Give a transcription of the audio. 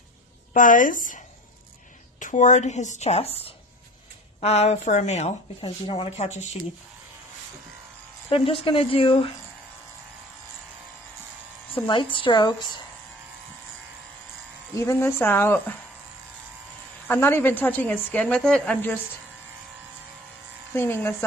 Buzz toward his chest for a male, because you don't want to catch a sheath. But I'm just going to do some light strokes, even this out. I'm not even touching his skin with it. I'm just cleaning this